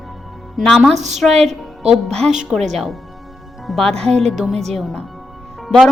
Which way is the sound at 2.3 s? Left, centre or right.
Centre.